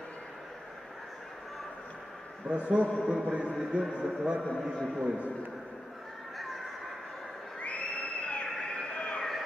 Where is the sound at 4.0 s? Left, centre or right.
Right.